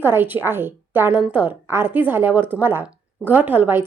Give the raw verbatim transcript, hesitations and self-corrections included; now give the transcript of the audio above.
करायची आहे. त्यानंतर आरती झाल्यावर तुम्हाला घट हलवायचा.